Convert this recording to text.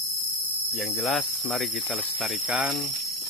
Yang jelas mari kita lestarikan.